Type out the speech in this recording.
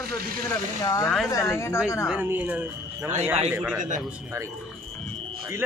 ശ്രദ്ധിക്കുന്നില്ല. പിന്നെ ഞാൻ. ഞാൻ.